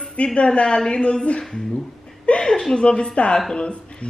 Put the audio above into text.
Se danar ali nos obstáculos.